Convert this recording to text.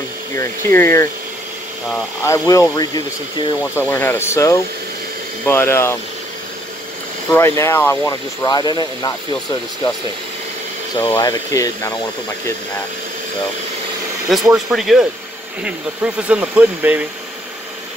Your interior. I will redo this interior once I learn how to sew, but for right now, I want to just ride in it and not feel so disgusting. So I have a kid and I don't want to put my kid in that. So this works pretty good. The proof is in the pudding, baby.